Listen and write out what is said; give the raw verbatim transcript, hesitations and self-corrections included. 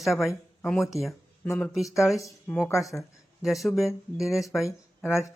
Jasabhai અમોતિયા. Number પિસ્તાળીસ, મોકાસર, જસુબેન દિનેશભાઈ રાજપૂત.